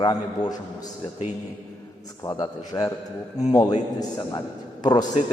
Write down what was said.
Храмі Божому, святині, складати жертву, молитися навіть, просити.